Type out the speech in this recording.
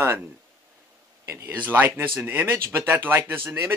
In his likeness and image, but that likeness and image